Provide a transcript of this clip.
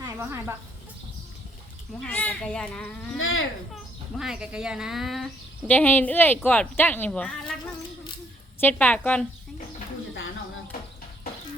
หายบ่หายบ่ บ่หายกันกะยานะ บ่หายกันกะยานะ จะให้เอื้อยกอดจักนี่บ่ รักน้อง เช็ดปากก่อน พูดจะตาน้องเนาะ.